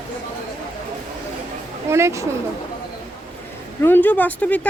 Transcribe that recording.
অনেক সুন্দর। রঞ্জু বস্ত্রবিতান।